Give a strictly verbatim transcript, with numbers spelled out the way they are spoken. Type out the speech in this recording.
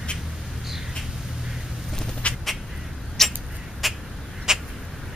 (no speech)